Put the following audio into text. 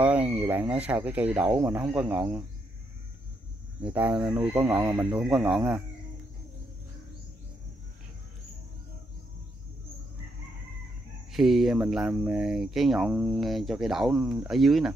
Có nhiều bạn nói sao cái cây đổ mà nó không có ngọn, người ta nuôi có ngọn mà mình nuôi không có ngọn ha. Khi mình làm cái ngọn cho cây đổ ở dưới nè.